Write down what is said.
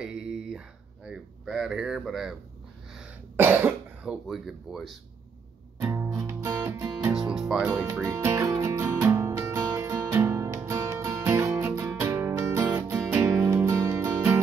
I have bad hair, but I have hopefully good voice. This one's finally free.